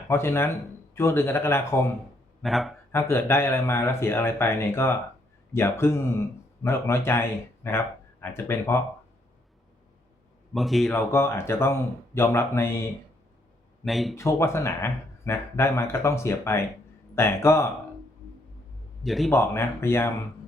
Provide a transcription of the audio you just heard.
เพราะฉะนั้นช่วงเดือนกรกฎาคมนะครับ ถ้าเกิดได้อะไรมาแล้วเสียอะไรไปเนี่ยก็อย่าเพิ่งน้อยอกน้อยใจนะครับ อาจจะเป็นเพราะ บางทีเราก็อาจจะต้องยอมรับในโชควาสนานะได้มาก็ต้องเสียไป แต่ก็ อย่างที่บอกนะ พยายาม